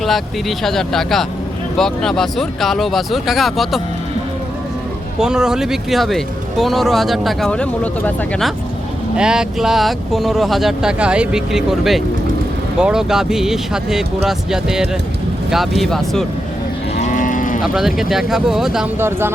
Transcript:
1,30,000 টাকা। বকনা বাছুর, কালো বাছুর। কাকা কত? 15 হলে বিক্রি হবে। 15,000 টাকা হলে মূলত বেচা কেনা। 1,15,000 টাকায় বিক্রি করবে। বড় গাভী, সাথে কুরাস জাতের গাভী বাছুর। আপনাদেরকে দেখাবো দাম দর জানা।